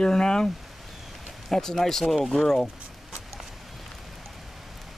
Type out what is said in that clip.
Here now. That's a nice little grill.